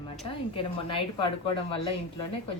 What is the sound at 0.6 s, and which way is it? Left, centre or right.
Speech, centre.